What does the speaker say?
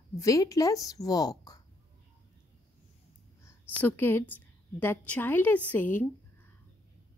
Weightless walk. So kids, that child is saying,